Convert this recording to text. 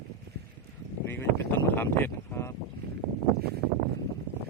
นี่ก็จะเป็นต้นมะขามเทศนะครับ